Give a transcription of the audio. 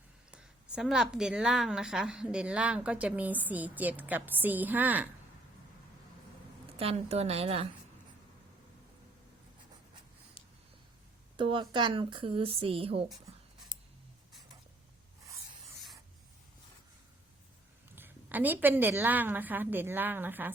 สำหรับเด่นล่างนะคะ เด่นล่างก็จะมี47กับ45กันตัวไหนล่ะ ตัวกันคือ46อันนี้เป็นเด่นล่างนะคะ เด่นล่างนะคะ